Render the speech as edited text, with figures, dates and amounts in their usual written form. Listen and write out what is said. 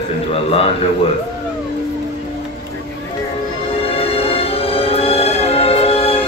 Into a larger work.